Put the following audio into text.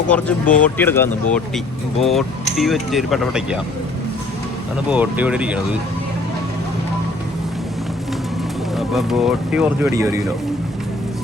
കുറച്ച് ബോട്ടി എടുക്കാന്ന്. ബോട്ടി വെച്ച് ഒരു പെട്ട പെട്ടയ്ക്കാം. ആണ് ബോട്ടി ഇവിടെ ഇരിക്കണത്. അപ്പൊ ബോട്ടി കുറച്ച് മേടിക്കാം, 1 കിലോ.